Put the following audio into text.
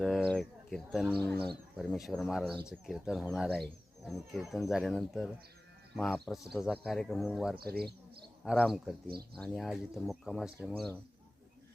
कीर्तन, परमेश्वर महाराजांचं कीर्तन होणार आहे आणि कीर्तन झाल्यानंतर महाप्रसादाचा कार्यक्रम होऊन वारकरी आराम करतील. आणि आज इथं मुक्काम असल्यामुळं.